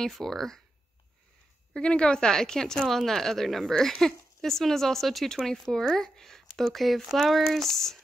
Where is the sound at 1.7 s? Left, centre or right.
Centre.